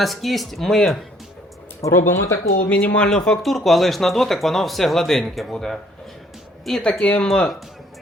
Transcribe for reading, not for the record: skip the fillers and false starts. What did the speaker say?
Кість ми робимо таку мінімальну фактурку, але ж на дотик воно все гладеньке буде. І таким.